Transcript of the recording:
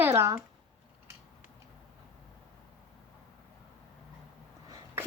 Era.